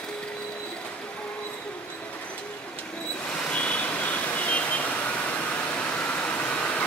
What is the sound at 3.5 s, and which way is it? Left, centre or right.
Vehicle, left.